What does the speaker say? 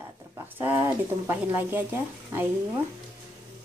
Terpaksa ditumpahin lagi aja. Ayo.